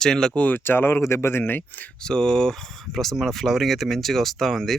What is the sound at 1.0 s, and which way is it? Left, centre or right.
Speech, left.